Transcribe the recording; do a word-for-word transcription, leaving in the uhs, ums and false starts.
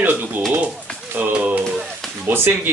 두고 어, 못생긴.